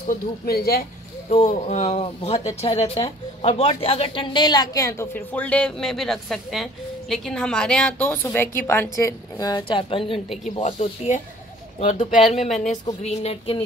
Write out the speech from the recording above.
को धूप मिल जाए तो बहुत अच्छा रहता है। और बहुत अगर ठंडे इलाके हैं तो फिर फुल डे में भी रख सकते हैं, लेकिन हमारे यहाँ तो सुबह की 5-6 4-5 घंटे की बहुत होती है। और दोपहर में मैंने इसको ग्रीन नेट के नीचे।